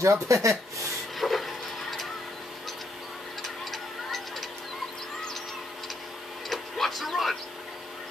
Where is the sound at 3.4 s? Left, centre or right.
Centre.